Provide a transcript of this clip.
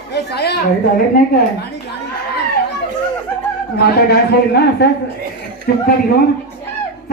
घरी टॉयलेट नाही काय? मग आता डान्स होईल ना असंच चुपचाप घेऊन.